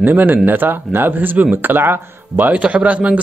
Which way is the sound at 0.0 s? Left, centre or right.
Right.